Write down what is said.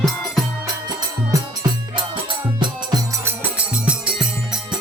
(no speech)